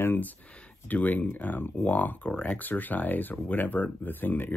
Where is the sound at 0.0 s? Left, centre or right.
Left.